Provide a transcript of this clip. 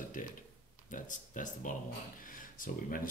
It dead. That's the bottom line. So we managed.